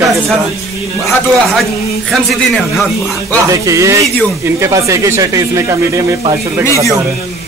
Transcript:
بس هذا حبه واحد 5 دينار، هذا واحد. देखिए ये medium. इनके पास एक ही शर्ट है, इसमें का मीडियम है 5 रुपए का बता रहे हैं।